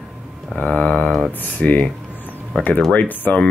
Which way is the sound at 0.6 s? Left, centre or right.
Left.